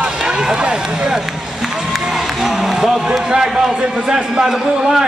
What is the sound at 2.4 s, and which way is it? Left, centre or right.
A man's voice, centre.